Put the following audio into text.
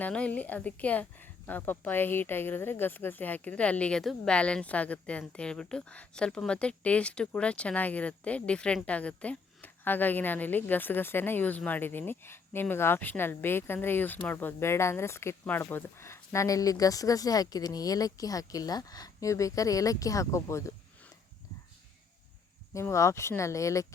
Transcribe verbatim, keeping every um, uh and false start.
ನಾನು ಇಲ್ಲಿ ಅದಕ್ಕೆ ಪಪ್ಪಾಯ ಹೀಟಾಗಿರೋದ್ರೆ ಗಸಗಸೆ ಹಾಕಿದರೆ ಅಲ್ಲಿಗೆ ಅದು ಬ್ಯಾಲೆನ್ಸ್ ಆಗುತ್ತೆ ಅಂತ ಹೇಳ್ಬಿಟ್ಟು ಸ್ವಲ್ಪ ಮತ್ತು ಟೇಸ್ಟು ಕೂಡ ಚೆನ್ನಾಗಿರುತ್ತೆ, ಡಿಫ್ರೆಂಟ್ ಆಗುತ್ತೆ. ಹಾಗಾಗಿ ನಾನಿಲ್ಲಿ ಗಸಗಸೆನ ಯೂಸ್ ಮಾಡಿದ್ದೀನಿ. ನಿಮಗೆ ಆಪ್ಷನಲ್, ಬೇಕಂದರೆ ಯೂಸ್ ಮಾಡ್ಬೋದು, ಬೇಡ ಅಂದರೆ ಸ್ಕಿಪ್ ಮಾಡ್ಬೋದು. ನಾನಿಲ್ಲಿ ಗಸಗಸೆ ಹಾಕಿದ್ದೀನಿ, ಏಲಕ್ಕಿ ಹಾಕಿಲ್ಲ. ನೀವು ಬೇಕಾದ್ರೆ ಏಲಕ್ಕಿ ಹಾಕೋಬೋದು, ನಿಮ್ಗೆ ಆಪ್ಷನಲ್ ಏಲಕ್ಕಿ.